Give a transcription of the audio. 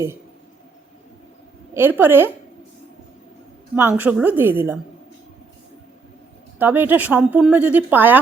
এরপরে মাংসগুলো দিয়ে দিলাম। তবে এটা সম্পূর্ণ যদি পায়া